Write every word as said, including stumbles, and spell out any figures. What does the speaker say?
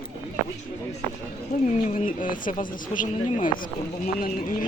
Але мені він- е, ця ваза схожа на німецьку, бо в мене.